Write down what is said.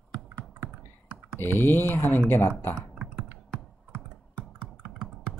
A 하는 게 낫다.